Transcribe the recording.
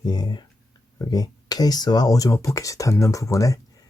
여기 케이스와 오즈모 포켓이 닿는 부분에.